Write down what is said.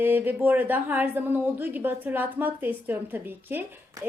Ve bu arada her zaman olduğu gibi hatırlatmak da istiyorum tabii ki.